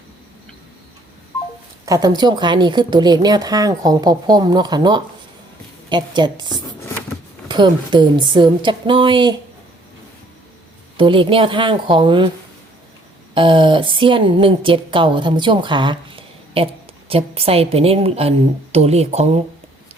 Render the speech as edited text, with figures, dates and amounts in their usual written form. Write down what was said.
ค่ะท่านผู้ชมคะ นี่คือตัวเลขแนวทางของพ่อพรหมเนาะค่ะเนาะ แอดจะเพิ่มเติมเสริมจักหน่อย ตัวเลขแนวทางของเซียน 179 ท่านผู้ชมค่ะ แอดจะใส่ไปในอันตัวเลขของ